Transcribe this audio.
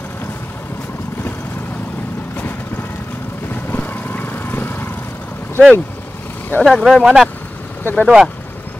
Sing. Ya usa gradua mo anak. Usa gradua.